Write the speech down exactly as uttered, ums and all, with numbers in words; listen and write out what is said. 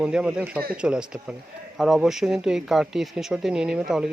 দিয়ে আমাদের শপে চলে আসতে পারেন। আর অবশ্যই কিন্তু এই কার্ডটি স্ক্রিনশট দিয়ে নিয়ে নেবেন, তাহলে।